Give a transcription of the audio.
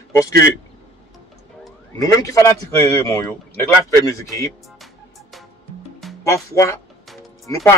Paske nou menm ki fanatik Ray Raymond yo, nèg la ap fè mizik hit, pafwa nou pa.